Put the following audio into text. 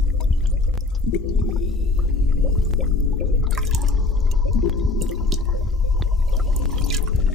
(no speech)